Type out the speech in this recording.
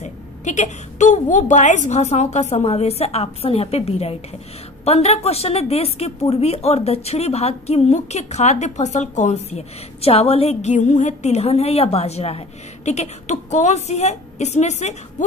है। ठीक है, तो वो 22 भाषाओं का समावेश है। ऑप्शन यहाँ पे बी राइट है। 15 क्वेश्चन है, देश के पूर्वी और दक्षिणी भाग की मुख्य खाद्य फसल कौन सी है? चावल है, गेहूं है, तिलहन है या बाजरा है? ठीक है, तो कौन सी है इसमें से? वो